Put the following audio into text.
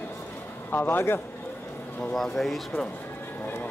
A vaga? Ma vaga je ispravna, normalno.